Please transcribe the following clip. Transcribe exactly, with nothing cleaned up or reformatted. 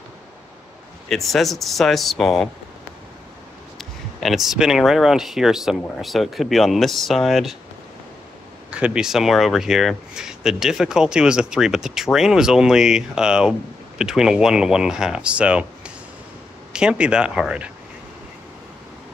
It says it's a size small, and it's spinning right around here somewhere. So it could be on this side, could be somewhere over here. The difficulty was a three, but the terrain was only uh, between a one and one and a half, so can't be that hard.